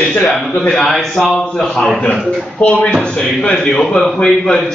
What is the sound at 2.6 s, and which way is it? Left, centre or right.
A man's voice, left.